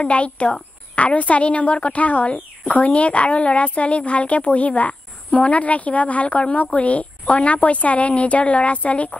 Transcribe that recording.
দায়িত্ব। আৰু 4 নম্বৰ কথা হ'ল, ঘৈণীয়েক আৰু ল'ৰা ছোৱালীক ভালকে পুহিবা। মনত ৰাখিবা, ভাল কৰ্ম কৰি অনা পইচাৰে নিজৰ ল'ৰা ছোৱালীক।